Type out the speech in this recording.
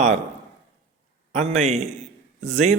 அன்னை.